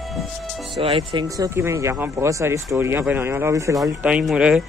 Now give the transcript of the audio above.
So I think so कि मैं यहाँ बहुत सारी स्टोरियाँ बनाने वाला हूँ। अभी फ़िलहाल टाइम हो रहा है।